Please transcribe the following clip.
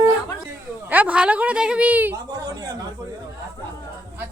এ ভালো করে দেখবি।